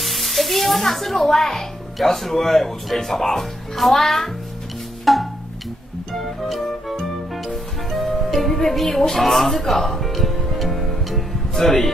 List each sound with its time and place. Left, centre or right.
0.0 s speech: centre
5.0 s music: centre